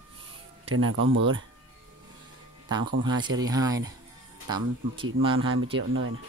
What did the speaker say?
Trên này có mớ này. 802 series 2 này, 89 man 20 triệu nơi này.